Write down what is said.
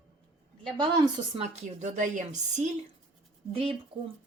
Для балансу смаків додаємо сіль, дрібку.